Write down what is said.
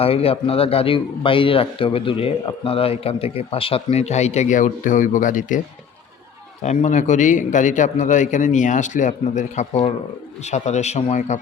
তাহলে আপনারা গাড়ি বাইরে রাখতে হবে দূরে, আপনারা এখান থেকে 5-7 মিনিট হাইটে গিয়ে উঠতে হইব গাড়িতে। আমি মনে করি গাড়িটা আপনারা এখানে নিয়ে আসলে আপনাদের কাপড় সাঁতারের সময়।